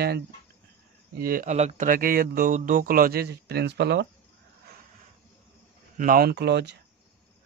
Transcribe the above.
ये अलग तरह के, ये दो दो क्लॉजेज, प्रिंसिपल और नाउन क्लॉज।